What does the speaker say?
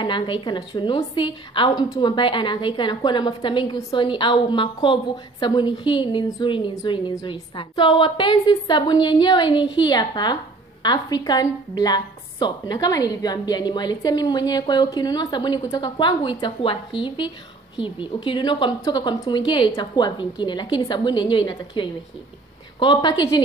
Anahangaika na chunusi au mtu ambaye anahangaika na kuwa na mafuta mengi usoni au makovu, sabuni hii ni nzuri, ni nzuri, ni nzuri sana. So wapenzi, sabuni yenyewe ni hii hapa, African Black Soap, na kama nilivyoambia nimewaletea mimi mwenyewe. Kwa hiyo ukinunua sabuni kutoka kwangu itakuwa hivi hivi, ukinunua kutoka kwa mtu mwingine itakuwa vingine, lakini sabuni yenyewe inatakiwa iwe hivi. Kwa hiyo packaging.